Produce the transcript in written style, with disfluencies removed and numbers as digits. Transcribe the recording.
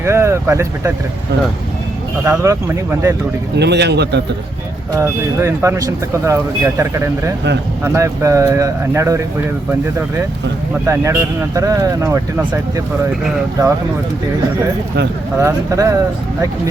ಈಗ ಕಾಲೇಜ್ ಬಿಟ್ಟೈತ್ರಿ. ಅದಾದ ಬಳಿಕ ಮನೆಗೆ ಬಂದೇ ಇಲ್ರಿ ಹುಡುಗಿ. ನಿಮಗೆ ಹೆಂಗೆ ಗೊತ್ತಾಗ್ತದೆ? ಅದು ಇದು ಇನ್ಫಾರ್ಮೇಶನ್ ತಕೊಂಡ್ರ ಅವ್ರ ಗೆಳತಿಯರ ಕಡೆ ಅಂದ್ರೆ ಅನ್ನ 12:30ಗೆ ಬಂದಿದ್ದಳ್ರಿ. ಮತ್ತು 12:30 ನಂತರ ನಾವು ಹೊಟ್ಟೆ ನೋವು ಸಾಹಿತ್ಯ ಬರೋ ಇದು ದವಾಖಾನೆ ಹೋಗ್ತೀನಿ ಅಂತ ಹೇಳಿದ್ರಿ. ಅದಾದ ನಂತರ ಆಕಿ.